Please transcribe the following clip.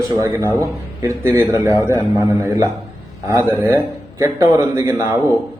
ಸಂತೋಷವಾಗಿ ನಾವು ಇರ್ತೀವಿ, ಇದರಲ್ಲಿ ಯಾವುದೇ ಅನುಮಾನನೂ ಇಲ್ಲ. ಆದರೆ ಕೆಟ್ಟವರೊಂದಿಗೆ ನಾವು.